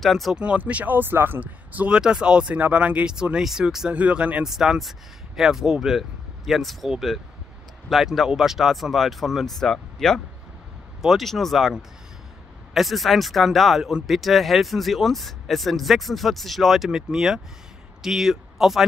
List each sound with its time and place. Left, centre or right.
0.0 s speech: centre
0.4 s speech: centre